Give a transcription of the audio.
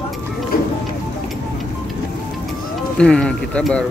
Nah, kita baru.